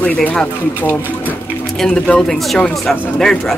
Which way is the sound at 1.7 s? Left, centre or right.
Centre.